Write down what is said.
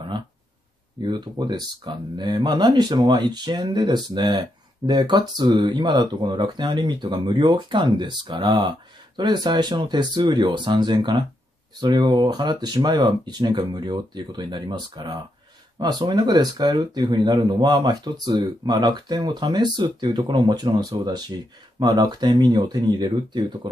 な。いうとこですかね。まあ何にしてもまあ1円でですね、で、かつ今だとこの楽天アンリミットが無料期間ですから、とりあえず最初の手数料3000円かな。それを払ってしまえば1年間無料っていうことになりますから、まあそういう中で使えるっていうふうになるのは、まあ一つ、まあ楽天を試すっていうところももちろんそうだし、まあ楽天ミニを手に入れるっていうところ。